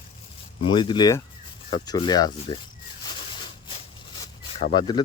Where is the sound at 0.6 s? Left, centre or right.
Centre.